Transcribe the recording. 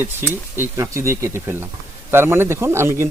এই কাঁচি দিয়ে কেটে ফেললাম। তার মানে দেখুন আমি কিন্তু